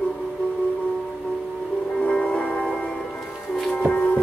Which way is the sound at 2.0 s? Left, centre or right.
Centre.